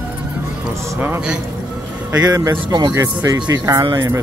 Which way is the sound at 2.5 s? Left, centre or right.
Right.